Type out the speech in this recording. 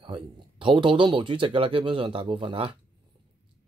套套都毛主席㗎啦，基本上大部分啊。